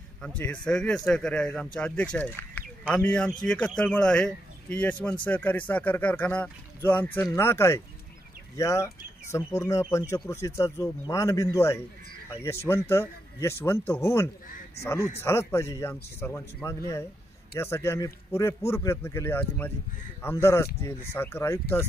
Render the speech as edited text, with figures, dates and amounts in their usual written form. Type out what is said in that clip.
आमचे हे सगळे सहकारी आहेत, आमचे अध्यक्ष आहेत. आमची एकच तळमळ आहे की यशवंत सहकारी साखर कारखाना जो आमचं नाक आहे, या संपूर्ण पंचक्रोशीचा जो मानबिंदू आहे, हा यशवंत यशवंत होऊन चालू झालाच पाहिजे, ही आमची सर्वांची मागणी आहे. यासाठी आम्ही पुरेपूर प्रयत्न केले. आजी माजी आमदार असतील, साखर आयुक्त असतील.